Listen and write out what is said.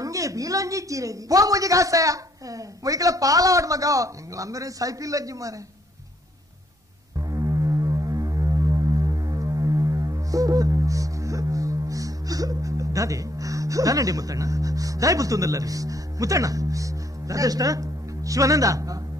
ಹಂಗೆ ಬೀಲಂಜಿ ಚೀರೆಗಿ ಪೋಮುಜಿ ಕಾಸಯ ಮೊಯ್ಕಲ ಪಾಲಾವಡ್ ಮಗ ಎಂಗ್ಲ ಅಮ್ಮೆರೆ ಸೈಪಿಲ್ಲಜ್ಜಿ ಮಾರೆ. ದಾದೆ ದಾನಂಡಿ ಮುತ್ತಣ್ಣ ದಾಯ್ ಬುಲ್ತುಂದಲ್ಲರಿ ಮುತ್ತಣ್ಣ ರಾಧೇಶ್ನ ಶಿವಾನಂದ.